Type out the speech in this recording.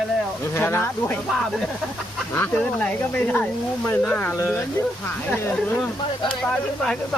ไม่แพ้ ชนะด้วย นะ เจอไหนก็ไม่ได้ โอ้ไม่น่าเลย หายเลย ไปขึ้นไปขึ้นไป